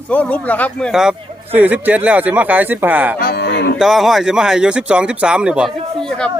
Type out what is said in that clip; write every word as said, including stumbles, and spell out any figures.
โซ่ลุบเหรอครับเมื่อ ครับซื้อสิบเจ็ดแล้วสิมาขายสิบห้าแต่ว่าห้อยสิมาให้อยู่สิบสอง สิบสามนี่บ่ สิบสี่ครับ